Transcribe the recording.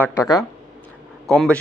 লাখ টাকা, কম বেশি।